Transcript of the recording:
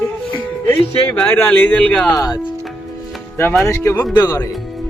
এই সেই ভাইরাল হিজল গাছ যা মানুষকে মুগ্ধ করে।